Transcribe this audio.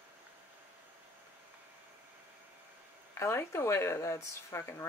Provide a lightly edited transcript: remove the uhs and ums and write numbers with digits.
I like the way that that's fucking